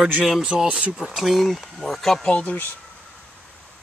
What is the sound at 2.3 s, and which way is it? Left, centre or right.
Speech, left.